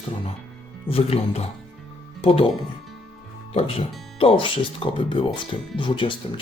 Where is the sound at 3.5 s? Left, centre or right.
Left.